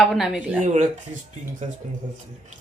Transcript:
খাবো না আমি এগুলা। কি ওরা স্প্রিঙ্কলস।